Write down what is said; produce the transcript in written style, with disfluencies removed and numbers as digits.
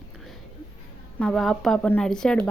మా బాబు పాప నడిచాడు.